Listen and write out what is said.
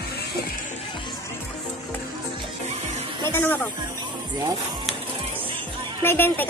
May tanong ako. Yes? May 20.